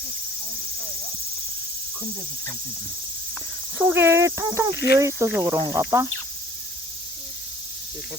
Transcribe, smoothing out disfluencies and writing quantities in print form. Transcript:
큰데도 잘 뜨지. 속에 텅텅 비어 있어서 그런가 봐.